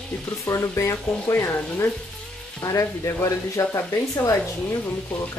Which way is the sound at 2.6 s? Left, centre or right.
Left.